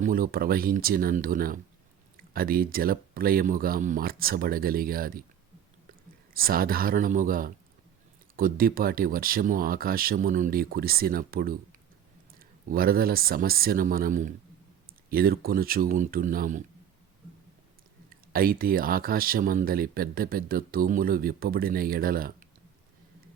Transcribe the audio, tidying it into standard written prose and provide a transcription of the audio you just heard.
ప్రవహించినందున అది జలప్రలయముగా మార్చబడగలిగాది. సాధారణముగా కొద్దిపాటి వర్షము ఆకాశము నుండి కురిసినప్పుడు వరదల సమస్యను మనము ఎదుర్కొనుచూ ఉంటున్నాము. అయితే ఆకాశమందలి పెద్ద పెద్ద తూములు విప్పబడిన ఎడల.